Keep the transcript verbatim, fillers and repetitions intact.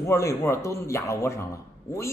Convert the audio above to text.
活累活都压到我身上了，我一。